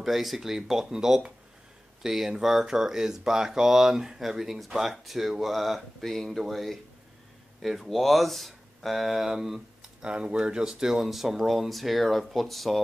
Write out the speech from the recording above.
Basically buttoned up. The inverter is back on. Everything's back to being the way it was. And we're just doing some runs here. I've put some